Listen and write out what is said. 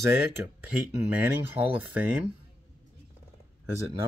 Mosaic of Peyton Manning Hall of Fame. Is it numbered?